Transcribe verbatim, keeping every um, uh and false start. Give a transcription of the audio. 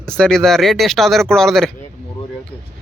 Sir, ಇದು rate ಎಷ್ಟಾದರೂ ಕೊಡೋರ್ದ್ರಿ? Rate ಮೂರುವರೆ ಹೇಳ್ತೀವಿ.